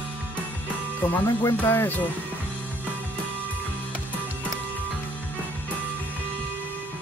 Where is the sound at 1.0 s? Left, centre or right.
Left.